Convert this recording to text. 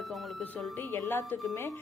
இருக்கவங்களுக்கு சொல்லிட்டு எல்லாத்துக்குமே.